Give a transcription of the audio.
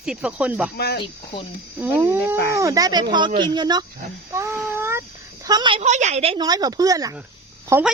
10 กว่าคนบอก มา 10 คน โอ้ได้ไปพอกินกันเนาะป๊าดทำไมพ่อใหญ่ได้น้อยกว่าเพื่อนล่ะ ของพ่อ